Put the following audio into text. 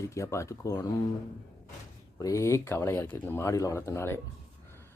பார்த்துக்கோணும். ஒரே கவலையாக இருக்குது இந்த மாடுகளை வளர்த்தனாலே.